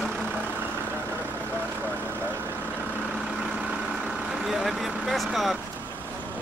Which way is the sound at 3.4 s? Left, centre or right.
Centre.